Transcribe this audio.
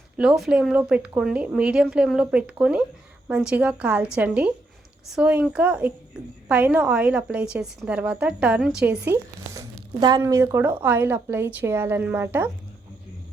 లో ఫ్లేమ్లో పెట్టుకోండి, మీడియం ఫ్లేమ్లో పెట్టుకొని మంచిగా కాల్చండి. సో ఇంకా పైన ఆయిల్ అప్లై చేసిన తర్వాత టర్న్ చేసి దాని మీద కూడా ఆయిల్ అప్లై చేయాలన్నమాట.